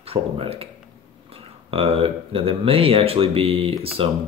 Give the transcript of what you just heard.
Problematic. Now there may actually be some